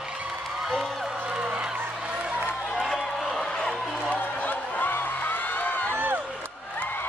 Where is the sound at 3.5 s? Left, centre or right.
Centre.